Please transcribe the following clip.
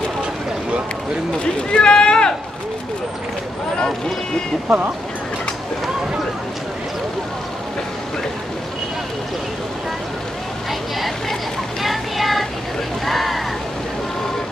누구야? 아, 뭐, 왜 이렇게 높아나? 안녕하세요, 비두입니다.